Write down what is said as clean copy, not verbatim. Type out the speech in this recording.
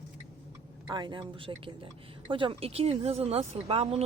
Aynen bu şekilde. Hocam 2'nin hızı nasıl? Ben bunu